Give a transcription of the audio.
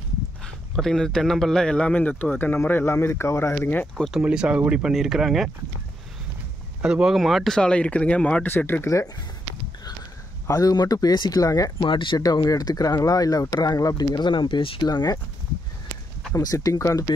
பார்த்திங்கன்னா தென்னம்பல்ல எல்லாமே இந்த தென்னை மரம் எல்லாமே இது கவர் ஆகுதுங்க. கொத்தமல்லி சாகுபடி பண்ணியிருக்கிறாங்க. அது போக மாட்டு சாலை இருக்குதுங்க, மாட்டு செட் இருக்குது. அது மட்டும் பேசிக்கலாங்க. மாட்டு செட்டு அவங்க எடுத்துக்கிறாங்களா இல்லை விட்டுறாங்களா அப்படிங்கிறத நம்ம பேசிக்கலாங்க. நம்ம சிட்டிங் உட்காந்து.